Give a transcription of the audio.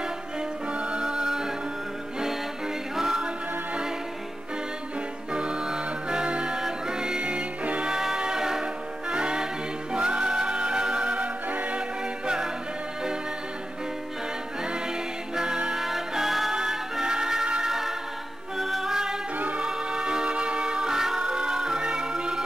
It's worth every heartache, and it's worth every care, and it's worth every burden and pain that I bear. My Jesus will bring me.